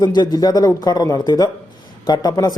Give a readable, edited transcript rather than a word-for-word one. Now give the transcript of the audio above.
ജില്ലാതല ഉദ്ഘാടനം നടത്തിയത്. കട്ടപ്പന.